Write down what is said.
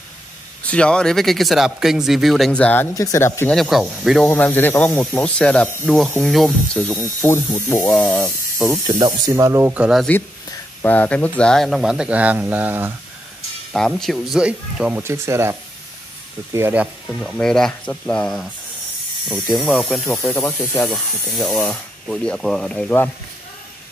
Xin chào các bác đến với kênh xe đạp, kênh review đánh giá những chiếc xe đạp chính hãng nhập khẩu. Video hôm nay em giới thiệu các bác một mẫu xe đạp đua khung nhôm sử dụng full một bộ group chuyển động Shimano Claris, và cái mức giá em đang bán tại cửa hàng là 8,5 triệu cho một chiếc xe đạp cực kỳ đẹp, thương hiệu Meda, rất là nổi tiếng và quen thuộc với các bác chơi xe rồi, một thương hiệu nội địa của Đài Loan.